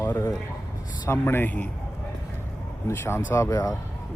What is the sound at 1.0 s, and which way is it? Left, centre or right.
Speech, left.